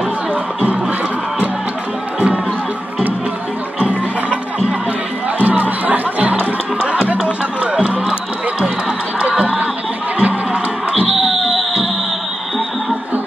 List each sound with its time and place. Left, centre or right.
0.3 s music: right
2.1 s music: right
3.8 s music: right
5.4 s music: right
9.4 s a sound: right
10.1 s music: right
11.1 s a sound: centre